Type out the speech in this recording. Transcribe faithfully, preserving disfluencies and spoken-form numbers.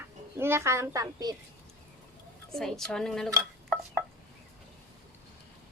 นี่นะคะน้ำตาลปี๊บ ใส่อีกช้อนหนึ่งนะลูก